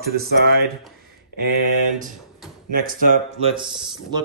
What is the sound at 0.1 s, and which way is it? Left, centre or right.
Speech, right.